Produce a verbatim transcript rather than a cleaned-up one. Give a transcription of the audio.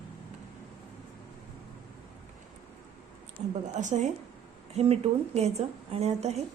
बघा, असं हे हे मिटवून घ्यायचं आणि आता हे.